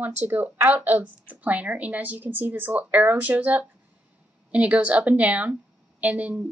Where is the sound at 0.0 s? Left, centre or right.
Right.